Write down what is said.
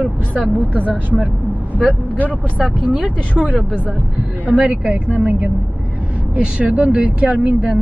Görögországba utazás, mert Görögország kinyílt és újra bezárt. Amerikaiak nem engednek. És gondolj, kell minden.